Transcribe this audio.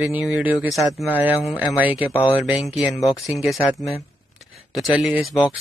New video के साथ में आया हूँ MI के पावर बैंक की अनबॉक्सिंग के साथ में। तो चलिए इस बॉक्स।